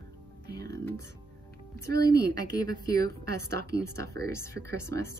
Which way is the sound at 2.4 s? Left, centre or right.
Centre.